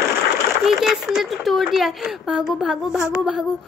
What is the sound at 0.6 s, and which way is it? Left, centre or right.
Speech, centre.